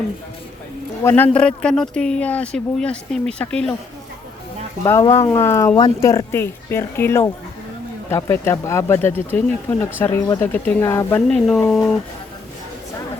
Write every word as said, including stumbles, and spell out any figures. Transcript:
one hundred kano ti ah, sibuyas ni misa kilo. Bawang ah, one thirty per kilo. Dapat ab-aba da dito ni po nagsariwa da gito nga aban ni no.